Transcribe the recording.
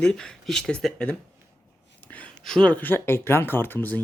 Değil. Hiç test etmedim. Şurada arkadaşlar ekran kartımızın.